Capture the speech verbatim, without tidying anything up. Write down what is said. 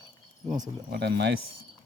ഇത് മോശമില്ല. What A nice.